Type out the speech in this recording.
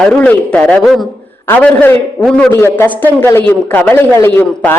அருளை தரவும், அவர்கள் உன்னுடைய கஷ்டங்களையும் கவலைகளையும்.